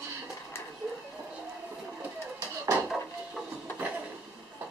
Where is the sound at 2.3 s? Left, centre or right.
Right.